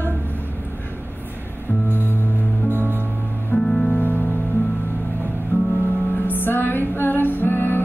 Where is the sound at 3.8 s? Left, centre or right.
Left.